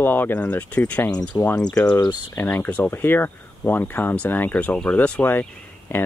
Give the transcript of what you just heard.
Log, and then there's two chains. One goes and anchors over here, one comes and anchors over this way, and